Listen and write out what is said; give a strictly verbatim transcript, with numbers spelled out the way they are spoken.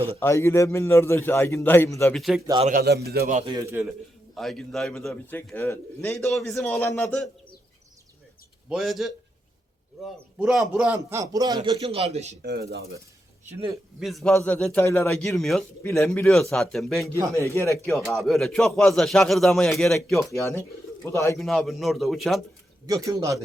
Aygün Emin'in orada şu Aygün dayımı da bir çek de arkadan bize bakıyor şöyle. Aygün dayımı da bir çek. Evet. Neydi o bizim oğlanın adı? Boyacı. Burhan, Burhan. Ha, Burhan Gök'ün kardeşi. Evet abi. Şimdi biz fazla detaylara girmiyoruz. Bilen biliyor zaten. Ben girmeye gerek yok abi. Öyle çok fazla şakırdamaya gerek yok yani. Bu da Aygün abinin orada uçan. Gök'ün kardeşi.